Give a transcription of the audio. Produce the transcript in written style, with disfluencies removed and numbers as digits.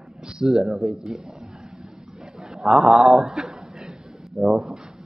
私人的飞机，好好，然后。